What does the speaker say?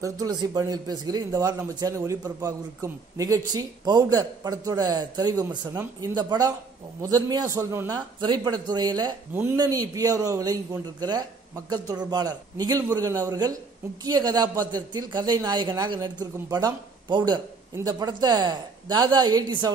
திருத்துளசி பழனியில் பேசுகிறேன். இந்த வாரம் நம்ம சேனல் ஒளிபரப்பாக இருக்கும் நிகழ்ச்சி பவுடர் படத்தோட திரை விமர்சனம். இந்த படம் முதன்மையா சொல்லணும்னா திரைப்படத்துறையில முன்னணி PRO விளங்கி கொண்டிருக்கிற மக்கள் தொடர்பாளர் நிகில் முருகன் அவர்கள் முக்கிய கதாபாத்திரத்தில் கதை நாயகனாக நடித்திருக்கும் படம் பவுடர். இந்த படத்தை தாதா 87.